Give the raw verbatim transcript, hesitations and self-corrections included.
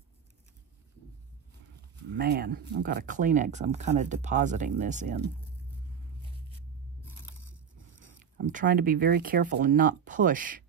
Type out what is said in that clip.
Man, I've got a Kleenex I'm kind of depositing this in. I'm trying to be very careful and not push.